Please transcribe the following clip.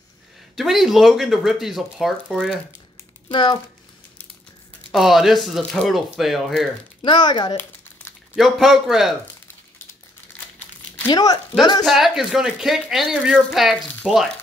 Do we need Logan to rip these apart for you? No. Oh, this is a total fail here. No, I got it. Yo, PokeRev. You know what? This pack is going to kick any of your pack's butt.